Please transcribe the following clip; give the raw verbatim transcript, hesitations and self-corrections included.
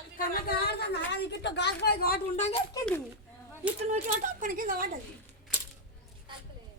కళ్ళ కనబడుతుంది. అది గిట్ట గాసిపోయి ఘాటు ఉండంగా ఎక్కింది. ఇటు నుంచి అటు అక్కడి కింద పడ్డది.